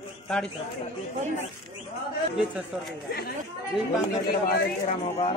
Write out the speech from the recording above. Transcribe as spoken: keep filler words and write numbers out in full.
साढ़े छः सौ, ये छः सौ रुपये का, यही पाँच सौ रुपये का।